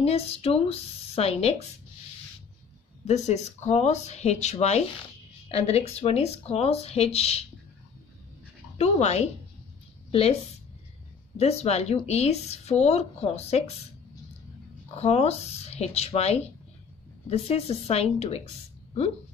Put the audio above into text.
Minus 2 sin x, this is cos hy, and the next one is cos h 2y plus this value is 4 cos x cos hy, this is sin 2x.